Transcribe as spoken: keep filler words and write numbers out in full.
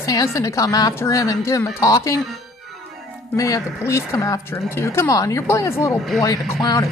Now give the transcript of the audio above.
Hansen to come after him and give him a talking. May have the police come after him too. Come on, you're playing as a little boy and a clown.